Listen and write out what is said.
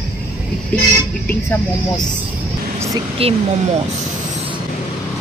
Eating some momos, Sikkim momos.